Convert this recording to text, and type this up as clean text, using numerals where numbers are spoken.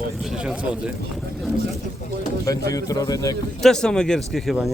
60 zł. Będzie jutro rynek. Też są egierskie chyba, nie?